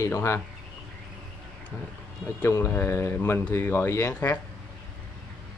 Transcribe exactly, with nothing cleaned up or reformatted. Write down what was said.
Gì luôn ha. Nói chung là mình thì gọi dáng khác.